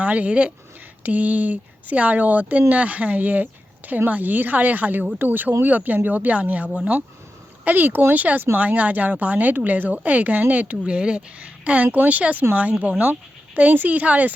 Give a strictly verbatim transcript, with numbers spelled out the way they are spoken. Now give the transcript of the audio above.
တယ်တဲ့ဒီဆရာတော်တစ်နတ်ဟန်ရဲ့ထဲမှာရေးထားတဲ့ဟာလေးကိုအတူချုံပြီးတော့ပြန်ပြောပြနေတာပေါ့နော်အဲ့ဒီ conscious mind ကကြတော့ဘာနဲ့တူလဲဆိုဧည့်ခန်းနဲ့တူတယ်တဲ့။ Unconscious mind ပေါ့နော်သိသိထားတဲ့။